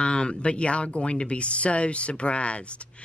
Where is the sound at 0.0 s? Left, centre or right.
Left.